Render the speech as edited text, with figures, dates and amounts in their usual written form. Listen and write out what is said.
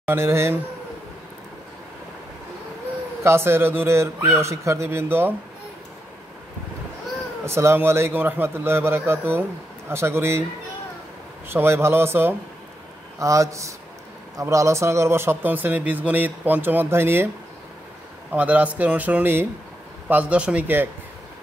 রহিম। কাছের দূরের প্রিয় শিক্ষার্থীবৃন্দ, আসসালামু আলাইকুম রহমতুল্লাহ বারাকাতু। আশা করি সবাই ভালো আছো। আজ আমরা আলোচনা করব সপ্তম শ্রেণীর বীজগণিত পঞ্চম অধ্যায় নিয়ে। আমাদের আজকের অনুশীলনী 5.1।